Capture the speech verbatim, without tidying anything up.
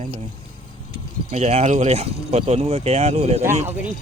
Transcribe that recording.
ไม่ใช่ห้าลูกเลยพอตัวนู้นก็แค่ห้าลูกเลยตอนนี้ เอาไปนี่